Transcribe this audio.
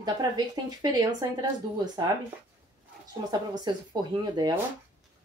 Dá pra ver que tem diferença entre as duas, sabe? Deixa eu mostrar pra vocês o forrinho dela.